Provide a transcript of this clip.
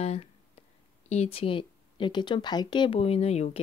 이 지금 이렇게 좀 밝게 보이는 요게.